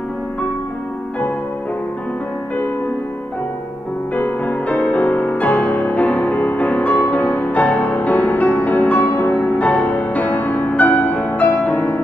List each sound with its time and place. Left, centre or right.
4.1 s music: left